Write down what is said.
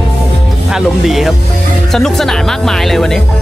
อารมณ์ดีครับ สนุกสนานมากมายเลยวันนี้